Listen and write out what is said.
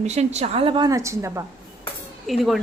Machine చాలా బాగా నచ్చిందబ్బా. ఇదిగోండి.